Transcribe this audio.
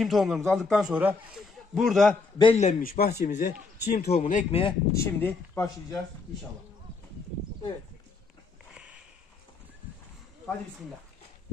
Çim tohumlarımızı aldıktan sonra burada bellenmiş bahçemize çim tohumunu ekmeye şimdi başlayacağız inşallah. Evet. Hadi bismillah.